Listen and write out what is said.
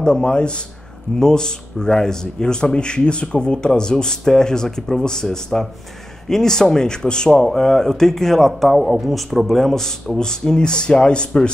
Mais nos Ryzen. E é justamente isso que eu vou trazer os testes aqui para vocês, tá? Inicialmente, pessoal, eu tenho que relatar alguns problemas, os iniciais.